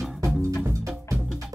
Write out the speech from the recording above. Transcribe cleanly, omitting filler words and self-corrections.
(no speech)